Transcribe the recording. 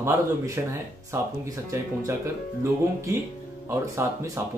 हमारा जो मिशन है, सांपों की सच्चाई पहुंचाकर लोगों की और साथ में सांपों।